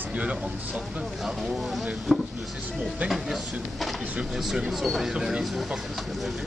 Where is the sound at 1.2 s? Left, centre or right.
Centre.